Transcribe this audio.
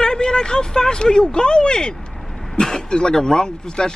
I mean, like, how fast were you going? It's like a wrong pistachio.